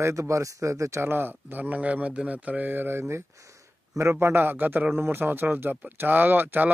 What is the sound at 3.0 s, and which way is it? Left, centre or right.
Speech, right.